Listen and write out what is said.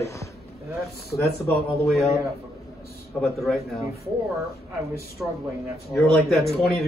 So that's about all the way up. How about the right now? Before I was struggling. That's all. You're like that 20.